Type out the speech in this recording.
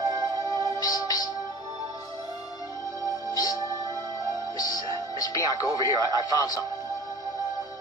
Psst, psst. Psst. Miss Bianca, over here. I found something.